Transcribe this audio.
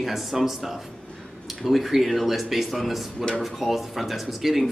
Has some stuff, but we created a list based on this whatever calls the front desk was getting.